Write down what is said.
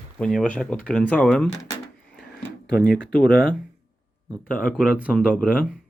Ponieważ jak odkręcałem, to niektóre, no te akurat są dobre.